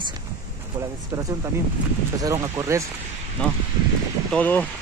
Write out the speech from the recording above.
Por la desesperación también empezaron a correr, ¿no? Todo.